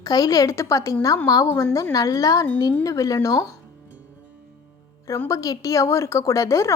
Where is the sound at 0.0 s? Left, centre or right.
Left.